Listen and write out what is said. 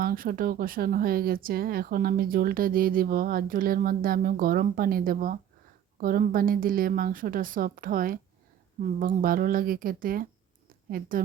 মাংসটাও কষানো হয়ে গেছে। এখন আমি ঝোলটা দিয়ে দিব। আর ঝোলের মধ্যে আমি গরম পানি দেব। গরম পানি দিলে মাংসটা সফট হয় এবং ভালো লাগে খেতে। এই তো।